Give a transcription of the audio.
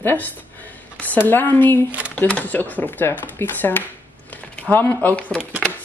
Rest. Salami, dit is dus ook voor op de pizza. Ham ook voor op de pizza.